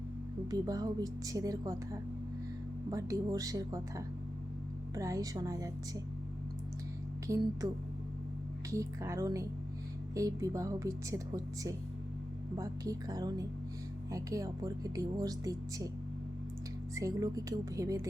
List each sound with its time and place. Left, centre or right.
0.5 s speech: centre
7.6 s speech: centre
16.9 s speech: centre